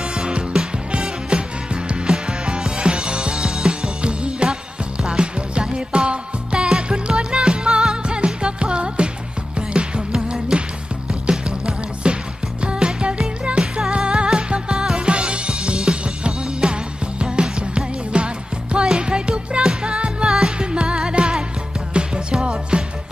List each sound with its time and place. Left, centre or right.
0.0 s music: centre
4.0 s music: right